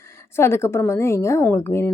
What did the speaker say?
So அதுக்கப்புறம் வந்து நீங்கள் உங்களுக்கு வேணும்.